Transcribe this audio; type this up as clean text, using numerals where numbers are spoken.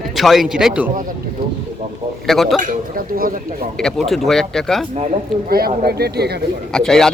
6 ইঞ্চি, তাই তো? এটা কত? এটা পড়ছে 2000 টাকা। আচ্ছা, এই।